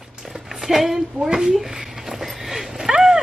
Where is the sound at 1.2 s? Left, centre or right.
Centre.